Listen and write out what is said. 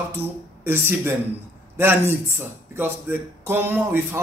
To receive them, their needs, because they come with.